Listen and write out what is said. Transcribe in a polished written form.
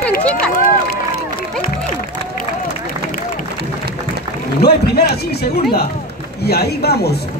Y no hay primera sin segunda. Y ahí vamos.